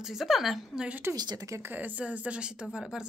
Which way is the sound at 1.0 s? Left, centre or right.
Right.